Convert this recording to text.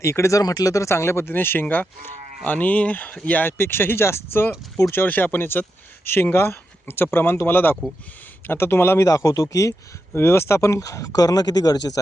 इकडे जर म्हटलं तर चांगल्या पद्धतीने शेंगा आणि यापेक्षाही जास्त पुढच्या वर्षी आपण याच्यात शेंगाचं प्रमाण तुम्हाला दाखवू. आता तुम्हाला मी दाखवतो की व्यवस्थापन करणं किती गरजेचं आहे.